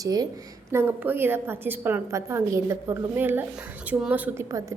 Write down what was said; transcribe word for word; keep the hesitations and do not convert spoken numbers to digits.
நாங்கள் போய் எதாவது பர்ச்சேஸ் பண்ணலான்னு பார்த்தா அங்கே எந்த பொருளுமே இல்லை. சும்மா சுற்றி பார்த்துட்டு.